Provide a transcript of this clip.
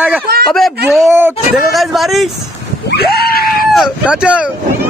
अबे वो देखो गाइस बारिश। चाचू।